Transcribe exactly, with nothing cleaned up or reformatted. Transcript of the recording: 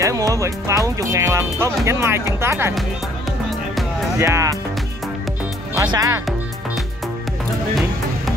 Để mua ba bốn chục ngàn là mình có một nhánh mai chưng Tết rồi. Dạ. Quá xa.